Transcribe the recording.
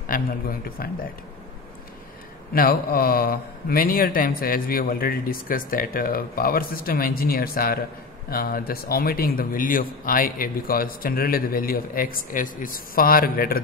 I'm not going to find that. Now, many a times, as we have already discussed, that power system engineers are thus omitting the value of IA, because generally the value of XS is far greater.